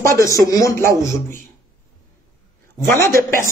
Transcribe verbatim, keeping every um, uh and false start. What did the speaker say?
Pas de ce monde-là aujourd'hui. Voilà des personnes.